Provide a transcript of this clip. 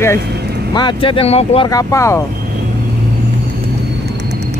Guys, macet yang mau keluar kapal.